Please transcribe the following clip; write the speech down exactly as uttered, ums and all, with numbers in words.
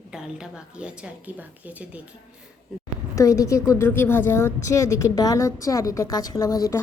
ডালটা বাকি আছে, আর কি বাকি আছে দেখি। তো এদিকে কুদরুকি ভাজা হচ্ছে, এদিকে ডাল হচ্ছে, আর এটা কাঁচকলা ভাজাটা।